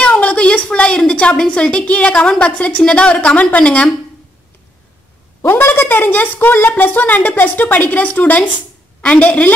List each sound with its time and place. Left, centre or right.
0.0 s a sound: left
1.3 s a woman's voice: centre
5.5 s a woman's voice: left